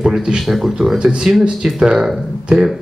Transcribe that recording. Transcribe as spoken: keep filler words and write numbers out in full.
Політична культура — це цінності та те,